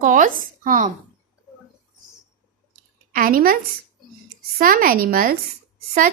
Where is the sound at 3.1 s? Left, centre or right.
Right.